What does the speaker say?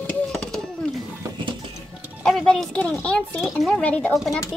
Everybody's getting antsy and they're ready to open up